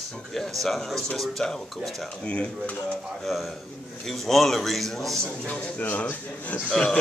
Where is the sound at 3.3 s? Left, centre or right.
Centre.